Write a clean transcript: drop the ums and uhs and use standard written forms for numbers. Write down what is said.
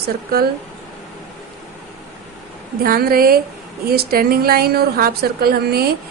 Circle. ध्यान रहे, ये स्टैंडिंग लाइन और हाफ सर्कल हमने